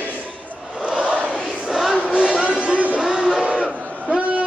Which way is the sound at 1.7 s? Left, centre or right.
Centre.